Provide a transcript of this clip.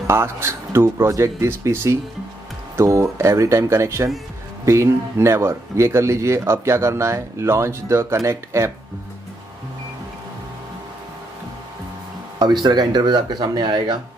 Ask to project this PC, तो every time connection, pin never, ये कर लीजिए। अब क्या करना है, launch the connect app. अब इस तरह का इंटरफेस आपके सामने आएगा।